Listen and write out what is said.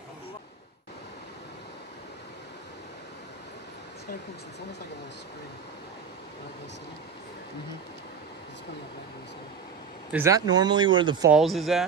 It's kind of cool 'cause it's almost like a little spring right in the center. Mm-hmm. It's coming up right in the center. Is that normally where the falls is at?